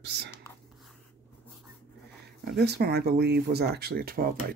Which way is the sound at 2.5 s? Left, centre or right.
Right.